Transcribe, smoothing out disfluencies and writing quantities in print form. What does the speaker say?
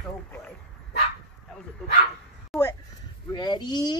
Good boy. That was a good boy. Do it. Ready?